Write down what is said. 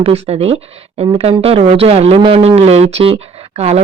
అనిపిస్తుంది. ఎందుకంటే రోజు ఎర్లీ మార్నింగ్ లేచి కాలువ.